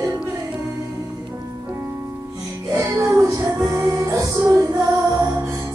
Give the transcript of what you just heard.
Que la huella de la soledad.